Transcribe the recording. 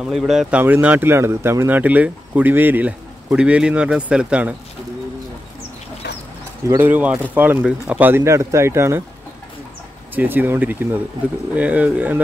നമ്മളിവിടെ തമിഴ്നാട്ടിലാണിത്. തമിഴ്നാട്ടിൽ കൊടിവേലി അല്ലേ, കൊടിവേലി എന്ന് പറയുന്ന സ്ഥലത്താണ്. ഇവിടെ ഒരു വാട്ടർഫാൾ ഉണ്ട്. അപ്പോൾ അതിന്റെ അടുത്തായിട്ടാണ് ചേച്ചി ഇതുകൊണ്ടിരിക്കുന്നത്. ഇത് എന്താ